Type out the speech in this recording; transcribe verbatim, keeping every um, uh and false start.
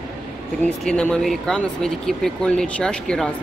Принесли нам американо, смотрите, какие прикольные чашки разные.